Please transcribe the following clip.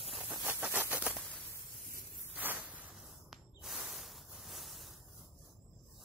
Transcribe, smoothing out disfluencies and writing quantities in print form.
(no speech)